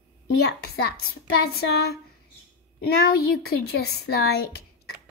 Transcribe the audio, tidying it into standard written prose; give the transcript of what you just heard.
Yep, that's better. Now you could just like